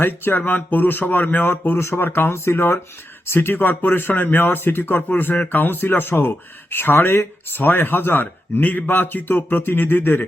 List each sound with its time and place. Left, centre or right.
0.0 s speech: left